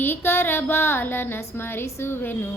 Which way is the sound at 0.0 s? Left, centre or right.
Left.